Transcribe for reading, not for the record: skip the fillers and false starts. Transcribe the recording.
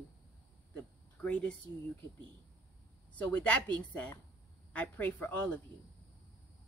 The greatest you you could be. So with that being said, I pray for all of you.